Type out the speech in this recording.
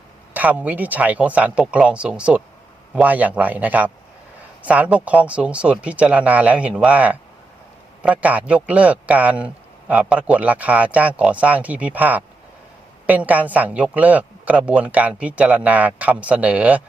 คำวินิจฉัยของศาลปกครองสูงสุดว่าอย่างไรนะครับ ศาลปกครองสูงสุดพิจารณาแล้วเห็นว่า ประกาศยกเลิกการ ประกวดราคาจ้างก่อสร้างที่พิพาท เป็นการสั่งยกเลิกกระบวนการพิจารณาคำเสนอ